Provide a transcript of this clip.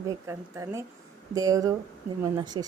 ಬೇಕಂತಾನೆ ದೇವರು ನಿಮ್ಮನ್ನು.